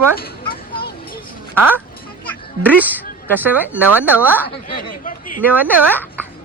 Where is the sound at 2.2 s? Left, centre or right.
Centre.